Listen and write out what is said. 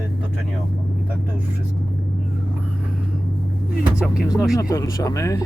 Toczenie opon. I tak to już wszystko. I całkiem znośnie. No to ruszamy.